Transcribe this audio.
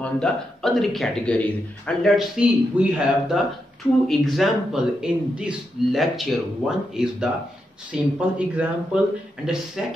On the other categories. And let's see, we have the two example in this lecture. One is the simple example and the second